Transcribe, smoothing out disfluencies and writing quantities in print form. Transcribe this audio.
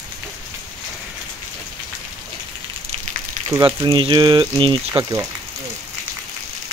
9月22日か今日。